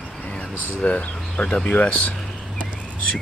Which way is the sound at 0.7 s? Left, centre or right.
Left.